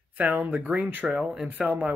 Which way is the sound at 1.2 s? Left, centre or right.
Centre.